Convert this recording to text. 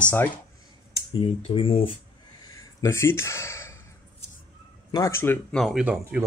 Side, you need to remove the feet. No, actually, no, you don't.